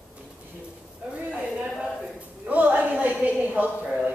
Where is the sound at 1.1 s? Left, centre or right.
Centre.